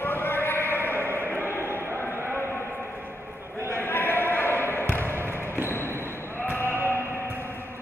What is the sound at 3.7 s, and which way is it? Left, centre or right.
Basketball bounce, left.